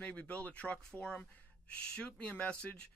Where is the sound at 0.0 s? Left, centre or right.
Left.